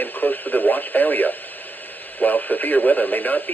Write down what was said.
And close to the watch area. While severe weather may not be